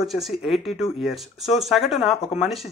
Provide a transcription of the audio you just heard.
వచ్చేసి 82 years. So సగటున ఒక మనిషి